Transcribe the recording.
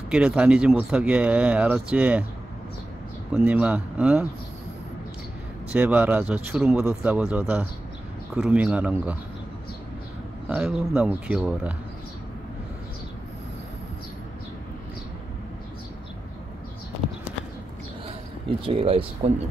길에 다니지 못하게, 알았지? 꽃님아, 어? 제발아, 저 추루 묻었다고 저 다 그루밍 하는 거. 아이고, 너무 귀여워라. 이쪽에 가 있어, 꽃님.